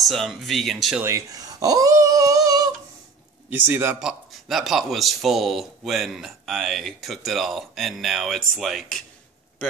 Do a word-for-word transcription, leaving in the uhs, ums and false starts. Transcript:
Some vegan chili. Oh! You see that pot? That pot was full when I cooked it all, and now it's like